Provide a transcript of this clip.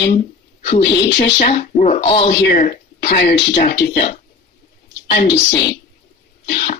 Who hate Trisha were all here prior to Dr. Phil. I'm just saying.